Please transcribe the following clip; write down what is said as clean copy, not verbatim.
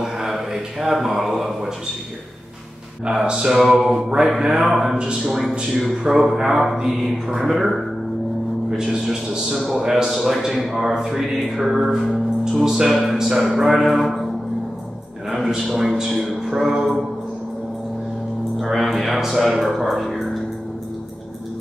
Have a CAD model of what you see here. So right now I'm just going to probe out the perimeter, which is just as simple as selecting our 3D curve toolset inside of Rhino, and I'm just going to probe around the outside of our part here.